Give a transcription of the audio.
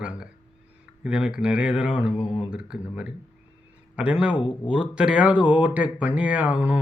இது எனக்கு நிறைய தடவை அனுபவம் வந்திருக்கு இந்த மாதிரி. அது என்ன, ஒருத்தரையாவது ஓவர்டேக் பண்ணியே ஆகணும்.